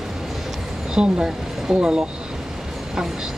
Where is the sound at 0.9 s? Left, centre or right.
Centre.